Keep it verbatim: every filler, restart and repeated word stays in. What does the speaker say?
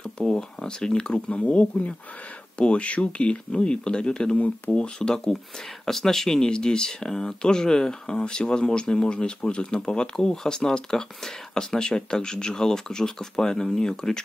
По среднекрупному окуню, по щуке, ну и подойдет, я думаю, по судаку. Оснащение здесь тоже всевозможные можно использовать на поводковых оснастках. Оснащать также джиголовкой жестко впаянным в нее крючком.